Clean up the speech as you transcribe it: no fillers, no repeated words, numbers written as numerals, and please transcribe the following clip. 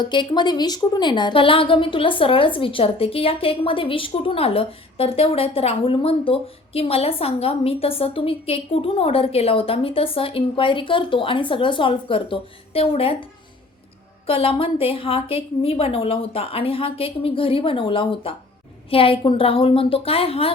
केकमध्ये विष कुठून येणार? कला, अगं मी तुला सरळच विचारते की या केकमध्ये विष कुठून आलं? तर तेवढ्यात राहुल म्हणतो की मला सांगा, मी तसं तुम्ही केक कुठून ऑर्डर केला होता, मी तसं इन्क्वायरी करतो आणि सगळं सॉल्व्ह करतो. तेवढ्यात कला म्हणते, हा केक मी बनवला होता आणि हा केक मी घरी बनवला होता. हे ऐकून राहुल म्हणतो, काय हा?